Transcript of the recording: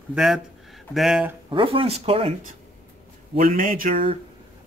That the reference current will measure